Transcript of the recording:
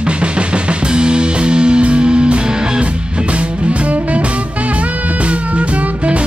(no speech)